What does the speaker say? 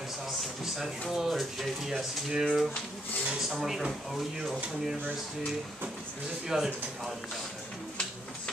I saw from Central or JPSU, maybe someone from OU, Oakland University. There's a few other different colleges out there.